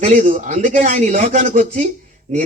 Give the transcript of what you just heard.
తెలీదు. అందుకని ఆయన ఈ లోకానికి వచ్చి నేను.